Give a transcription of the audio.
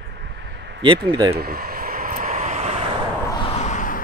예쁩니다, 여러분.